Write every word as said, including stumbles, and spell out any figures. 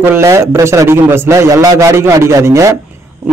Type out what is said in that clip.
Pressure அடிக்கும் பஸ்ஸில் எல்லா காடிக்கும் அடிக்காதீங்க.